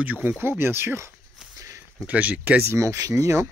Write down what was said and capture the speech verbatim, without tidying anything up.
Du concours, bien sûr. Donc là, j'ai quasiment fini, hein.